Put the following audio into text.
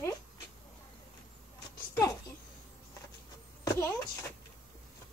4, 5.